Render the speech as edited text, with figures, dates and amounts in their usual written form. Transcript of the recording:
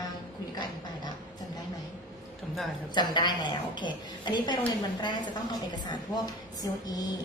าง ครูยุ้ยก็อธิบายแล้วจำได้ไหม จำได้ครับ จำได้แล้ว โอเค อันนี้ไปโรงเรียนวันแรกจะต้องเอาเอกสารพวก COE.